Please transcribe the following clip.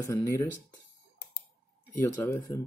En Nearest y otra vez en